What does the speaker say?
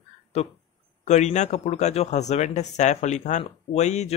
तो करीना कपूर का जो हस्बैंड है सैफ अली खान, वही जो।